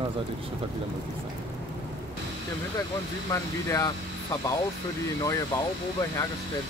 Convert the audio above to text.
Sollte die Schifffahrt wieder möglich sein. Hier im Hintergrund sieht man, wie der Verbau für die neue Baugrube hergestellt